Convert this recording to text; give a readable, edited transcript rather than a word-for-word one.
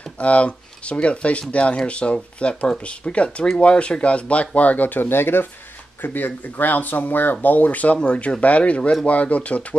So we got it facing down here, so for that purpose. We got three wires here, guys. Black wire go to a negative. Could be a ground somewhere, a bolt or something, or your battery. The red wire go to a